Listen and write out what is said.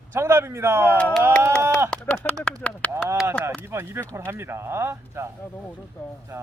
정답입니다. 와. 나 300호지 않아. 아, 자, 2번 200호를 합니다. 자, 야, 너무 어렵다. 자.